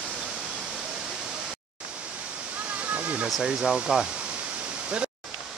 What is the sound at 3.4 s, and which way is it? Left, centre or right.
Speech, centre.